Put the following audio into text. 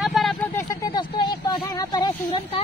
यहाँ पर आप लोग देख सकते हैं दोस्तों, एक पौधा यहाँ पर है सूरन का।